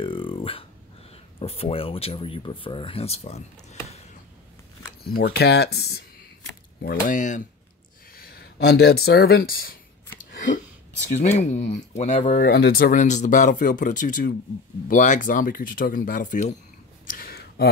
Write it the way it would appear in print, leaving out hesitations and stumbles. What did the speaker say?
Or foil, whichever you prefer. That's fun. More cats. More land. Undead Servant. Excuse me. Whenever Undead Servant enters the battlefield, put a 2/2 black zombie creature token battlefield.